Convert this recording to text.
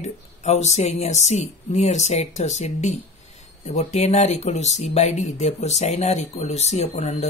આવશે અહીંયા C, near side થશે D. Therefore tan r equal to c by d. Therefore sin r equal to c upon under.